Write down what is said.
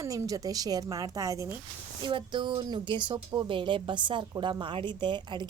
ನಿಮ್ಮ ಜೊತೆ ಶೇರ್ ಮಾಡ್ತಾ ಇದ್ದೀನಿ. ಇವತ್ತು ನುಗ್ಗೆ ಸೊಪ್ಪು ಬೇಳೆ ಬಸ್ಸಾರು ಕೂಡ ಮಾಡಿದ್ದೆ ಅಡುಗೆ.